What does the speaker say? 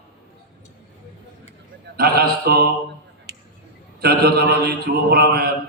ঢাকাস্থ জাতীয়তাবাদী যুব ফোরামের।